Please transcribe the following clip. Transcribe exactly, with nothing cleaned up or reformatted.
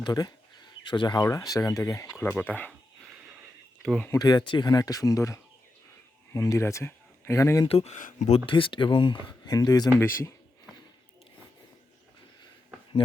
ধরে সোজা হাওড়া, সেখান থেকে খোলাপোতা। তো উঠে যাচ্ছি। এখানে একটা সুন্দর মন্দির আছে। এখানে কিন্তু বুদ্ধিস্ট এবং হিন্দুইজম বেশি।